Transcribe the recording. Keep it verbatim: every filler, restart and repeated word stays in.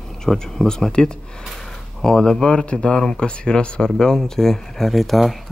Žodžiu, bus matyt. O dabar tai darom, kas yra svarbiau, nu tai realiai tą.